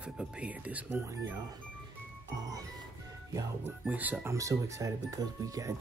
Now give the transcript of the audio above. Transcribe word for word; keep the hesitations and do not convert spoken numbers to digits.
Prepared this morning, y'all. Um, y'all, we so I'm so excited because we got.